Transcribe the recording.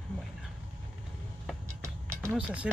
Bueno, vamos a hacer